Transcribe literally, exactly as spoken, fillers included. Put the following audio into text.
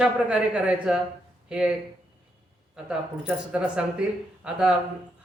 प्रकारे करायचा हे आता पुढच्या सत्रात सांगतील. आता.